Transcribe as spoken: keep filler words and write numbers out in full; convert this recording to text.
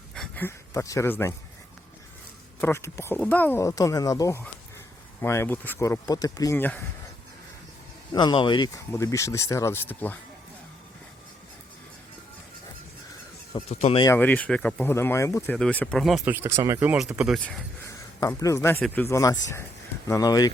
Так через день. Трошки похолодало, але то ненадовго. Має бути скоро потепління. На Новий рік буде більше десяти градусів тепла. Тобто то не я вирішую, яка погода має бути. Я дивлюся прогноз, точно так само, як ви можете подивитися. Там плюс десять, плюс дванадцять на Новий рік.